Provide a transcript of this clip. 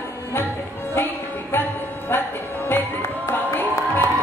9, 3, 4, 4, 7, 4.